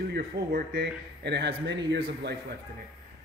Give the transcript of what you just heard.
Do your full workday, and it has many years of life left in it.